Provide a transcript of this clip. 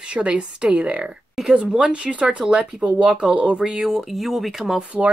sure they stay there. Because once you start to let people walk all over you, you will become a floor